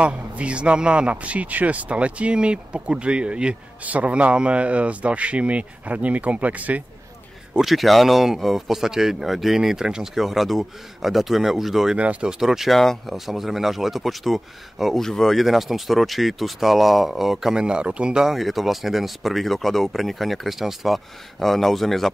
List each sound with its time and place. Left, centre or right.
0.0 s a man's voice: right
7.6 s speech: centre
12.0 s a man's voice: right
12.3 s speech: centre
12.7 s speech: centre
13.1 s speech: centre
15.0 s speech: centre
15.4 s speech: centre
18.4 s speech: centre